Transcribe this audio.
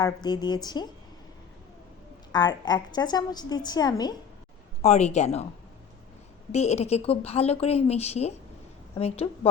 দিয়ে দিয়েছি। আর 1 চা চামচ দিচ্ছি আমি অরিগ্যানো। দিয়ে এটাকে খুব ভালো করে মিশিয়ে আমি একটু।